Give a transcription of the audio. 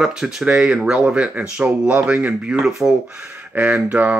Up to today and relevant and so loving and beautiful. And